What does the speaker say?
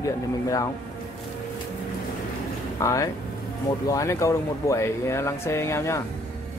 Điện thì mình mới đóng. Đấy, một gói này câu được một buổi lăng xê anh em nhá.